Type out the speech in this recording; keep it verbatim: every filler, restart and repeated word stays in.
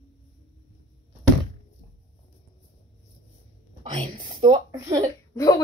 I am Thor. Bro.